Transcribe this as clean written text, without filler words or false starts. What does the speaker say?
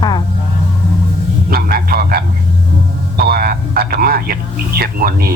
ค่ะ น้ำหนักเท่ากัน เพราะว่าอาตมาเฮ็ดงวดนี้